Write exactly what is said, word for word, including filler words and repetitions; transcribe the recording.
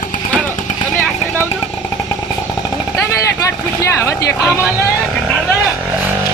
મારો તમે આ સાઈડ આવજો. તમે લે દોઢ ફૂટિયા હવે દેખાય. આમાં લે, ગંધારા.